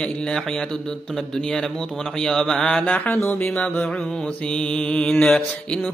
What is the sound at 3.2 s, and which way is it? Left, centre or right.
Music, left.